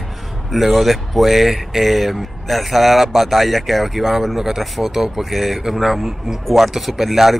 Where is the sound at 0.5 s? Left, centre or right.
Centre.